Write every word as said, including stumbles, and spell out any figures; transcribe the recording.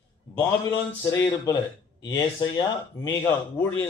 Babylon சிறையிருப்பில் ஏசாயா, மீகா ஊழியம்.